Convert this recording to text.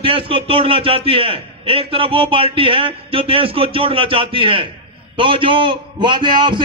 देश को तोड़ना चाहती है, एक तरफ वो पार्टी है जो देश को जोड़ना चाहती है। तो जो वादे आपसे।